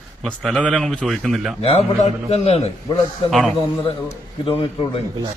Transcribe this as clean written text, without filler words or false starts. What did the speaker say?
നിങ്ങളെ സ്ഥലം നമ്മൾ ചോദിക്കുന്നില്ല. ഞാൻ ഇവിടെ അടുത്ത് തന്നെയാണ്, ഇവിടെ അടുത്ത് തന്നെ, 1.5 കിലോമീറ്റർ ഉള്ളൂ എനിക്ക്.